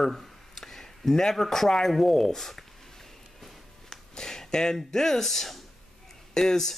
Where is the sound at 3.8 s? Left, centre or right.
Centre.